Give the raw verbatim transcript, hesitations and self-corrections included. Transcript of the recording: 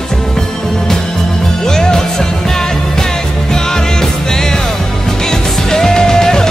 Well, tonight, thank God it's them instead.